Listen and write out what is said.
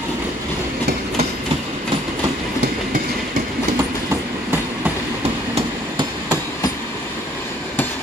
(no speech)